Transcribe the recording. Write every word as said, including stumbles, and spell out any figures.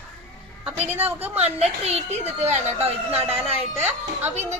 അപ്പൊ ഇനി നമുക്ക് മണ്ണ് ട്രീറ്റ് ചെയ്തിട്ട് വേണം കേട്ടോ ഇത് നടാനായിട്ട്. അപ്പൊ ഇന്നത്തെ.